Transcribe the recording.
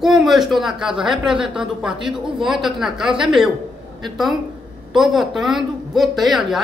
Como eu estou na casa representando o partido, o voto aqui na casa é meu. Então, estou votando, votei, aliás.